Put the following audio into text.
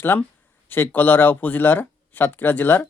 আসলাম সেই কলারোয়া উপজেলার সাতক্ষীরা জেলার।